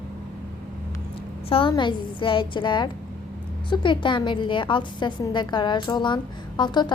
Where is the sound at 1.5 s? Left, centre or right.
Left.